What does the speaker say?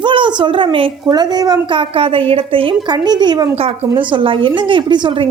இவ்வளோ சொல்கிறோமே, குலதெய்வம் காக்காத இடத்தையும் கன்னி தெய்வம் காக்கும்னு சொல்லலாம். என்னங்க இப்படி சொல்கிறீங்க?